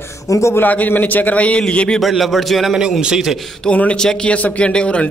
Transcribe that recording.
उनको बुला के मैंने चेक करवाई, ये लिए भी लव बर्ड जो है ना मैंने उनसे ही थे, तो उन्होंने चेक किया सबके अंडे और अंडे।